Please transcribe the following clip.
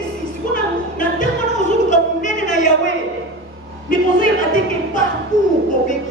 Sikoyo na ntango wana ozoluka monene na Yawe, mais ozoyeba te ke parcours obebi.